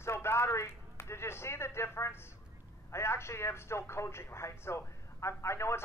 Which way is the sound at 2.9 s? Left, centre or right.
Left.